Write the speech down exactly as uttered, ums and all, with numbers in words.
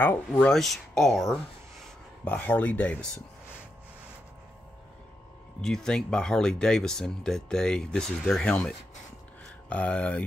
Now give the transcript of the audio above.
Outrush R by Harley Davidson. Do you think by Harley Davidson that they this is their helmet? Uh,